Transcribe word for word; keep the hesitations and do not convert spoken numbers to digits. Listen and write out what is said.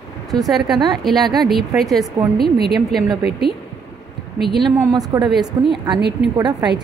చూసారు కదా, ఇలాగా డీప్ ఫ్రై చేసుకోండి మీడియం ఫ్లేమ్లో పెట్టి. మిగిలిన మోమోస్ కూడా వేసుకుని అన్నిటిని కూడా ఫ్రై.